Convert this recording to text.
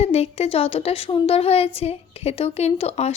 দেখতে যতটা সুন্দর হয়েছে, খেতেও কিন্তু।